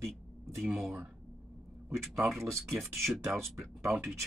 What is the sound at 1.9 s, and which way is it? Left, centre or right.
Speech, right.